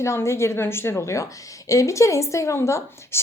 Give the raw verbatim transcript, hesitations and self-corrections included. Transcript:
Falan diye geri dönüşler oluyor. E, bir kere Instagram'da.